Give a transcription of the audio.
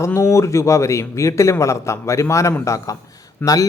600 രൂപ വരെയും വീട്ടിലും വളർത്താം, വരുമാനമുണ്ടാക്കാം. നല്ല.